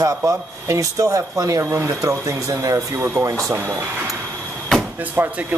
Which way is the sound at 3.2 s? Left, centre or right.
Right.